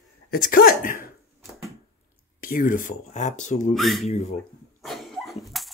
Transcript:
It's cut. Beautiful. Absolutely beautiful.